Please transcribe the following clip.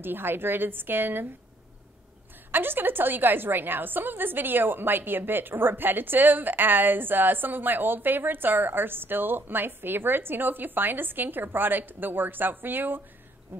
Dehydrated skin. I'm just going to tell you guys right now, some of this video might be a bit repetitive, as some of my old favorites are still my favorites. You know, if you find a skincare product that works out for you,